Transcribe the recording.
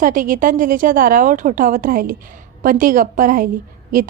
गीतांजलीच्या दारावर ठोठावत राहिली, पण ती गप्प राहिली.